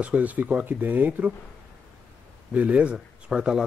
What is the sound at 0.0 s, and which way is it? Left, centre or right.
Speech, right.